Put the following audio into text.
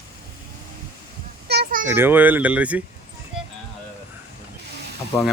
എവിടെയോ പോയാലുണ്ടല്ലോ ചേച്ചി. അപ്പോൾ അങ്ങനെ.